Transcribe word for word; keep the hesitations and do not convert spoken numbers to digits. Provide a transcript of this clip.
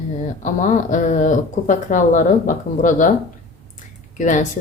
Ama e, kupa kralları bakın burada güvensiz.